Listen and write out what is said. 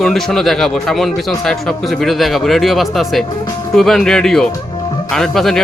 কন্ডিশনও দেখাবো, সামন পিছন সাইড সব কিছু ভিডিও দেখাবো। রেডিও বাজতে আছে, 2 band radio, 100%।